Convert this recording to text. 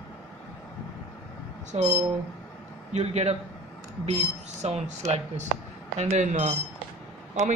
So you'll get a beep sounds like this. And then